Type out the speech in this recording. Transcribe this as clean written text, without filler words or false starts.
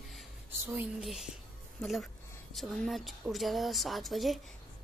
सोएंगे। मतलब सुबह मैं उठ जाता था 7 बजे।